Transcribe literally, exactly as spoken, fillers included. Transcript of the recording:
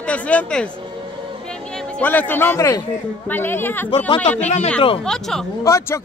¿Te sientes? Bien, bien. ¿Cuál es tu nombre? Valeria. ¿Por cuántos kilómetros? Ocho. Ocho.